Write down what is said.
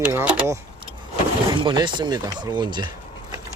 하고 한번 했습니다. 그리고 이제.